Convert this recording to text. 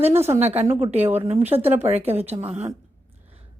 சொன்ன கண்ணுக்குட்டியை ஒரு நிமிஷத்தில் பழைக்க வச்ச மகான்.